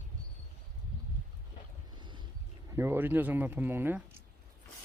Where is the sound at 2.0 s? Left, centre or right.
Centre.